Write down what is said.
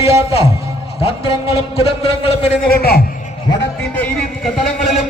തന്ത്രങ്ങളും കുതന്ത്രങ്ങളും മെനഞ്ഞുകൊണ്ട് വടത്തിന്റെ ഇരു തലങ്ങളിലും.